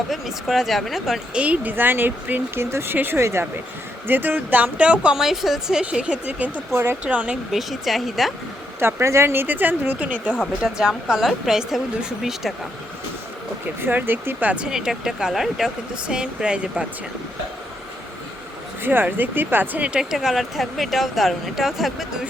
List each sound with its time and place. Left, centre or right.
0.1 s speech: centre
1.3 s speech: centre
1.7 s speech: right
4.0 s speech: right; by 5.8 s centre
5.8 s speech: centre
6.7 s speech: right
7.0 s speech: centre
7.5 s speech: centre
8.8 s speech: right
10.6 s speech: centre
13.8 s speech: right
14.7 s speech: centre
18.8 s speech: right
20.1 s speech: centre